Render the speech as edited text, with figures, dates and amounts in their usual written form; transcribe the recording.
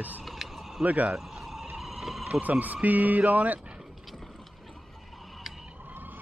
Look at it. Put some speed on it.